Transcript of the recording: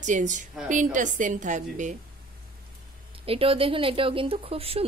Change, প্রিন্টটা same থাকবে। এটাও দেখুন, এটাও কিন্তু খুব সুন্দর।